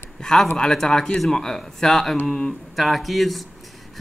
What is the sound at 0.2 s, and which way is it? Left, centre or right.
Speech, centre.